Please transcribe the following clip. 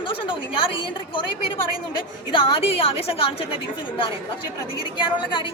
സന്തോഷം തോന്നി. ഞാൻ റീ എൻട്രി കുറെ പേര് പറയുന്നുണ്ട് ഇത് ആദ്യം ഈ ആവേശം കാണിച്ചിരുന്ന ബിൻസി നിന്നാനേ. പക്ഷെ പ്രതികരിക്കാനുള്ള കാര്യം.